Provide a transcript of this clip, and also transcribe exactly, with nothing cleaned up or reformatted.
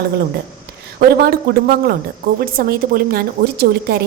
ആളുകളുണ്ട്, ഒരുപാട് കുടുംബങ്ങളുണ്ട്. കോവിഡ് സമയത്ത് പോലും ഞാൻ ഒരു ജോലിക്കാരെ.